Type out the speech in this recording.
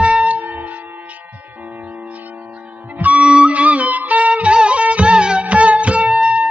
(no speech)